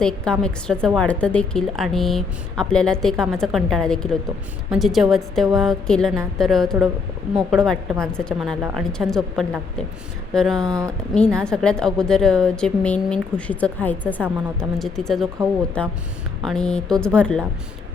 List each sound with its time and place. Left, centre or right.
0.0 s a woman's voice: centre
10.7 s speech: centre
11.1 s a woman's voice: centre